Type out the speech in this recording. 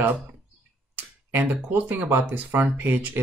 Up. And the cool thing about this front page